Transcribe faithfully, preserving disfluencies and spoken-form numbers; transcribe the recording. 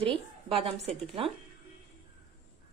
பாதாம் சேர்த்திக்கலாம்.